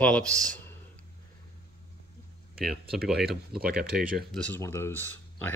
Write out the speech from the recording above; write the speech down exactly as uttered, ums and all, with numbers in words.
Polyps. Yeah, some people hate them. Look like Aiptasia. This is one of those. I